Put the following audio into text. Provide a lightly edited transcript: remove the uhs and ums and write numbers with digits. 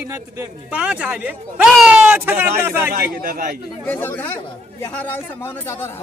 5 आए बे। 5000 10 आएगी। 10 आएगी। यहाँ राव संभावना ज्यादा रहा।